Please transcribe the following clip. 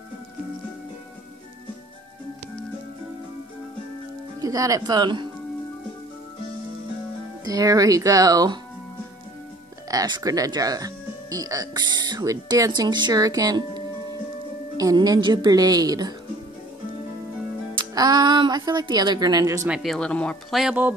You got it, phone. There we go. Ash Greninja EX with Dancing Shuriken and Ninja Blade. I feel like the other Greninjas might be a little more playable.